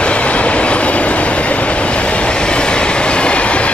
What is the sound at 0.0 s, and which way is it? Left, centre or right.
Train, left.